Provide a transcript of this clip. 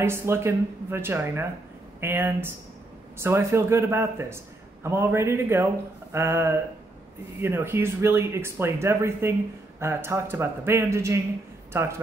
Nice looking vagina, and so I feel good about this. I'm all ready to go. You know, he's really explained everything, talked about the bandaging, talked about